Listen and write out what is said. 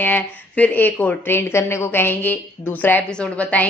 हैं, फिर एक और ट्रेंड करने को कहेंगे, दूसरा एपिसोड बताएंगे।